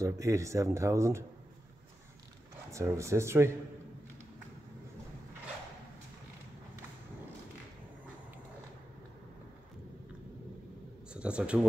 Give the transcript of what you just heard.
87,000. Service history. So that's our 2.